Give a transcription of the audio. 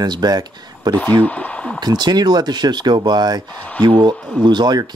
Back. But if you continue to let the ships go by, you will lose all your